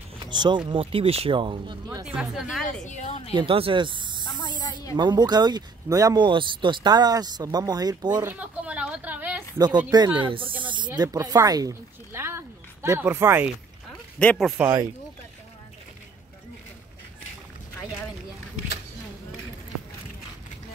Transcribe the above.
Son motivación. Motivacionales. Y entonces, vamos a ir ahí. Vamos en busca hoy. No hallamos tostadas, vamos a ir por Venimos como la otra vez. Los cócteles de Porfay. Enchiladas, no. De Porfay. De Porfay. Allá vendían.